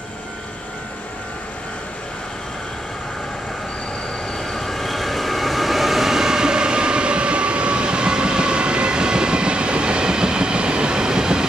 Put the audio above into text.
(no speech)